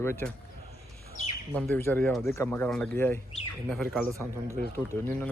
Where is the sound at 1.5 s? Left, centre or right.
Centre.